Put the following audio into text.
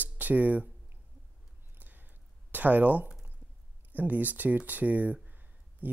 To title, and these two to